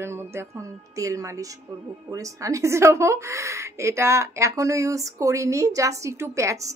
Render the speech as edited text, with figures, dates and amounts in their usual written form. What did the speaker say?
মধ্যে এখন তেল মালিশ করব, করে স্নানে যাব। এটা এখনো ইউজ করিনি, জাস্ট একটু প্যাচ।